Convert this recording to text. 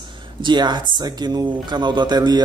de artes aqui no canal do Ateliê.